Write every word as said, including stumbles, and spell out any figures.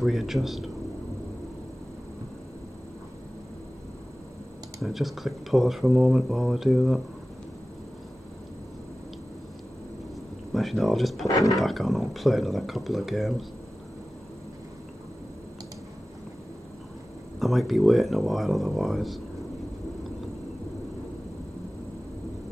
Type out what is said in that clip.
Readjust. I just click pause for a moment while I do that. Actually, no, I'll just put them back on. I'll play another couple of games. I might be waiting a while otherwise.